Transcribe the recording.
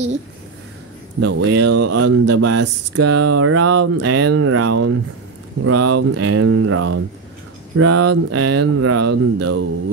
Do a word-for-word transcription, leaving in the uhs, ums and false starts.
The wheel on the bus go round and round, round and round, round and round. The